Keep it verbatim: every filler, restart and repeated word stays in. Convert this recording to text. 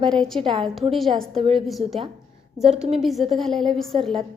हरभऱ्याची डाळ थोडी जास्त वेळ भिजू द्या. जर तुम्ही भिजत घालायला विसरलात.